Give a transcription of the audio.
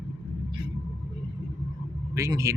ลิงหิน